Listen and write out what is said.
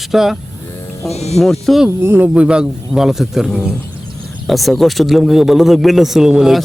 10টা মরতো, 90 ভাগ ভালো থাকতো আর কি। আচ্ছা, কষ্ট দিলাম কাকা, ভালো থাকবেন, আসসালামু আলাইকুম।